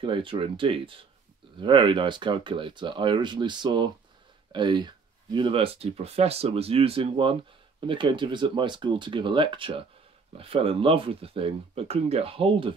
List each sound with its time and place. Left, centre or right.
0.0 s speech: right